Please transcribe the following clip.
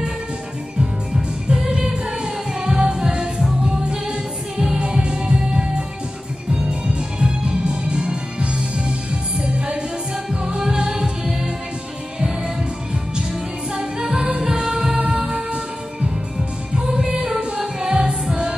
Великая радость будет всем. Сын родился в городе Вифлеем, чудес сатана. Он миру показал.